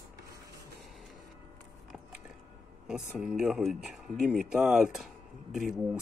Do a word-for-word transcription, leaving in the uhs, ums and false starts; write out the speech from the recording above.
Azt mondja, hogy limitált Grievous.